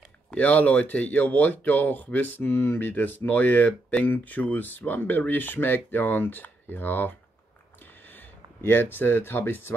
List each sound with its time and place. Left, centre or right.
0.3 s speech: left
8.1 s speech: left